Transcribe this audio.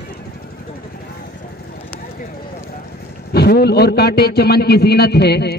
फूल और कांटे चमन की जीनत है।